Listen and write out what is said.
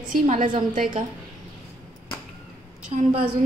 सी मला जमतंय का? छान भाजून.